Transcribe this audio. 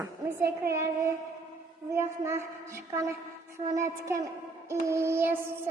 Mi się kojarzy wiosna szkolna z słoneczkiem i jeszcze.